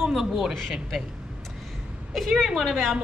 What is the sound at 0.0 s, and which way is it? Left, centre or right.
Speech, centre.